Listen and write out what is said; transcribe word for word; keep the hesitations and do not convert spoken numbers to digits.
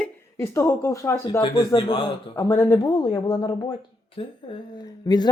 І з того ковша сюди ти не позабирав. знімала то? А мене не було, я була на роботі. Ти. Він.